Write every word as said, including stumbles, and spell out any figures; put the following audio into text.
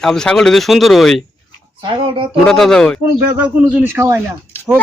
আপনি ছাগলটা তো সুন্দর ওই। ছাগলটা তো মোটা তাজা ওই। কোনো ভেজাল কোনো জিনিস খাওয়াই না।